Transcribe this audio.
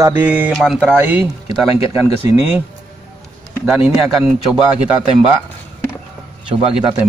Tadi mantrai kita lengketkan ke sini dan ini akan coba kita tembak. Coba kita tembak.